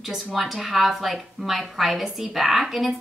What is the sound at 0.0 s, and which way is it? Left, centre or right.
A woman's voice, centre.